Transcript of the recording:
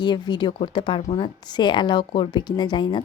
গিয়ে ভিডিও করতে পারবো না, সে অ্যালাউ করবে কিনা জানি না।